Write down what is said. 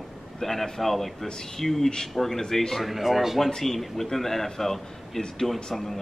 The NFL, like this huge organization or one team within the NFL is doing something.